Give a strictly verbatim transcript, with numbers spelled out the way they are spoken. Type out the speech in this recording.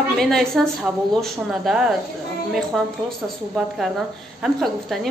Менависанд саволошона да, мехоҳам просто суҳбат кардан. Ҳамиқа гуфтанӣ.